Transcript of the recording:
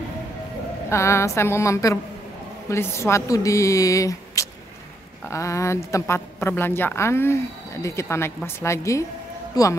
Saya mau mampir beli sesuatu di tempat perbelanjaan. Jadi kita naik bus lagi 2 menit.